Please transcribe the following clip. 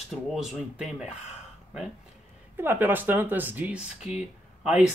Monstruoso em Temer, né? E lá pelas tantas diz que a